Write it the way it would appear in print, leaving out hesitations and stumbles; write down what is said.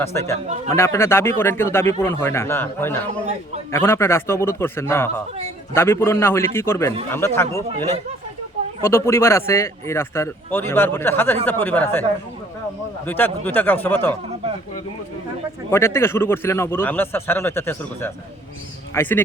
রাস্তা এটা। মানে আপনারা দাবি করেন কিন্তু দাবি পূরণ হয় না? না, হয় না। এখন আপনারা রাস্তা অবরোধ করছেন না? হ্যাঁ। দাবি পূরণ না হলে কি করবেন? আমরা থাকবো এখানে। কত পরিবার আছে এই রাস্তার? পরিবার বলতে হাজার হাজার পরিবার আছে, দুইটা দুইটা গাঁও সভা তো। কয়টার থেকে শুরু করছিলেন অবরোধ? আমরা 9:30টাতে শুরু করছে। আইসিনি?